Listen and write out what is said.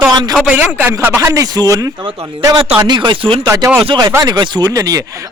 ตอนเขาไปนำกันข่อยบ่ทันได้ศูนย์ แต่ว่าตอนนี้ แต่ว่าตอนนี้ข่อยศูนย์ตอนเจ้าเว้าสู่ข่อยฟังนี่ข่อยศูนย์เดี๋ยวนี้